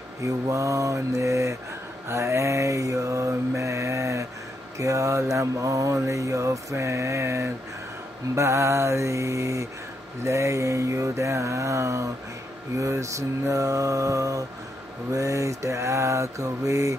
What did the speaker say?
You want it, I ain't your man. Girl, I'm only your friend. Body laying you down. You should know ways that I could be.